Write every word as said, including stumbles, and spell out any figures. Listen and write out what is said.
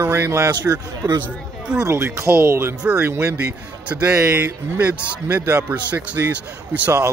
Rain last year, but it was brutally cold and very windy. Today, mid, mid to upper sixties. We saw a